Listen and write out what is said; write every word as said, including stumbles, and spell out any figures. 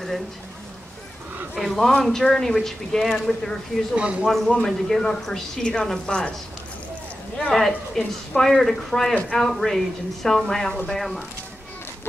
A long journey which began with the refusal of one woman to give up her seat on a bus that inspired a cry of outrage in Selma, Alabama.